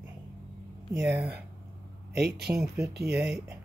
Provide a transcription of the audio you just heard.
Yeah, 1858.